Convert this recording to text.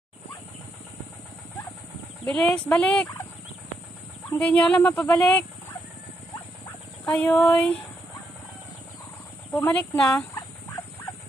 Bilis, balik. Hindi nyo alam mapabalik. Kayo'y bumalik na.